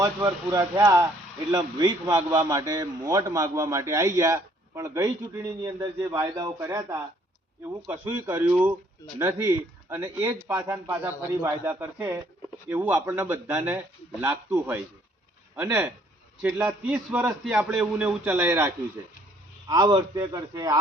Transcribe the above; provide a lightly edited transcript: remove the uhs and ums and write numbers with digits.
5 વર્ષ પૂરા થયા એટલે ભીખ માગવા માટે, મોટ માગવા માટે આવી ગયા. પણ ગઈ ચૂંટણીની અંદર જે વાયદાઓ કર્યા હતા એવું કશુંય કર્યું નથી અને એ જ પાછા ને પાછા ફરી વાયદા કરશે એવું આપણને બધાને લાગતું હોય છે. અને છેલ્લા 30 વર્ષથી આપણે એવું ને એવું ચલાવી રાખ્યું છે. આ વર્ષે કરશે, આ.